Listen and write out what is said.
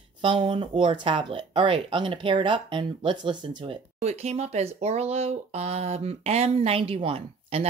Phone or tablet. All right, I'm going to pair it up and let's listen to it. So it came up as Orelo M91, and